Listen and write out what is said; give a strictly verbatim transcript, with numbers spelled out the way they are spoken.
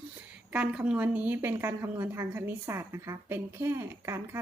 การคำนวณนี้เป็นการคำนวณทางคณิตศาสตร์นะคะ เป็นแค่การคาด